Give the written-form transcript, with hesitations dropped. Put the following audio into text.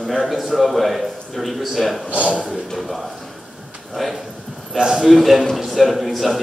Americans throw away 30% of all the food they buy, right? That food then, instead of doing something